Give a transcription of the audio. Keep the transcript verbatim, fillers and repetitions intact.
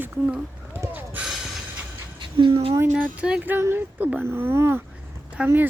No. No i na to gram na YouTube'a, no. Tam jest.